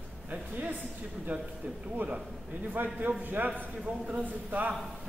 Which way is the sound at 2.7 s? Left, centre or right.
Right.